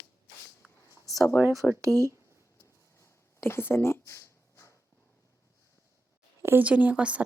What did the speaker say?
চবৰে ফূৰ্তি দেখিছেনে? এইজনী আকৌ।